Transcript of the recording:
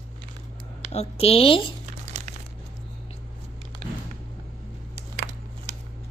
Oke.